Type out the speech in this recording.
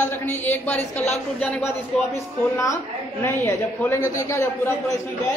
याद रखनी, एक बार इसका लॉक टूट जाने के बाद इसको वापस खोलना नहीं है। जब खोलेंगे तो क्या, जब पूरा पूरा इसमें गैस।